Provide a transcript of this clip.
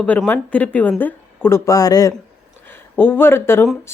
சிவபெருமான் திருப்பி வந்து கொடுப்பாரு. ஒவ்வொருத்தரும்.